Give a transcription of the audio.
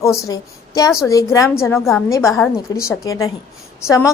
ઓસરે ત્યાં સુધી ગ્રામજનો ગામની બહાર નીકળી શકે નહીં. સમગ્ર.